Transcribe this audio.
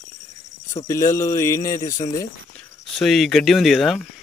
So పిల్లలు ఈయనే తీస్తుంది. సో ఈ గడ్డి ఉంది కదా,